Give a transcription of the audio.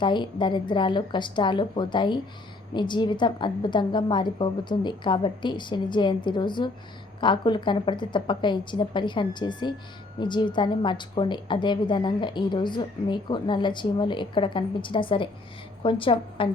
దరిద్రాలు కష్టాలు పోతాయి. మీ జీవితం అద్భుతంగా మారిపోతుంది. కాబట్టి శని జయంతి రోజు కాకులు కనపడితే తప్పక ఇచ్చిన పరిహారం చేసి మీ జీవితాన్ని మార్చుకోండి. అదే విధానంగా ఈరోజు మీకు నల్ల చీమలు ఎక్కడ కనిపించినా సరే కొంచెం.